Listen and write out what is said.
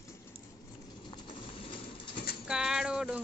કાળો.